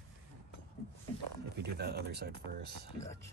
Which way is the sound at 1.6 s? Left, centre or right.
Right.